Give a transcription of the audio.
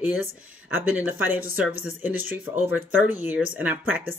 Is. I've been in the financial services industry for over 30 years, and I practice